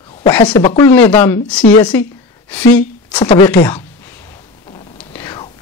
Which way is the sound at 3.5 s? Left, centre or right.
Centre.